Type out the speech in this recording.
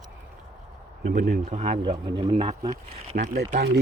นัมเบอร์ 1 เขาหาดอกมันเนี่ยมันหนักนะ หนักได้ตังค์ดี